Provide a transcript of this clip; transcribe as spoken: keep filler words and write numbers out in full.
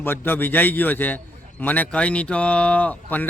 બધો ભીજાઈ ગયો છે. મને કંઈ નહીં તો પંદર.